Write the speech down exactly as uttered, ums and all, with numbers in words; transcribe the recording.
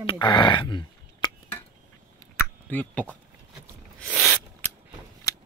À tui tuk.